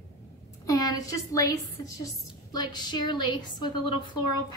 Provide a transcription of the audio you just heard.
And it's just lace. It's just like sheer lace with a little floral